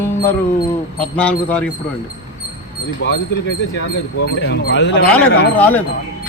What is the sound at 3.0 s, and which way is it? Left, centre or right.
Speech, left.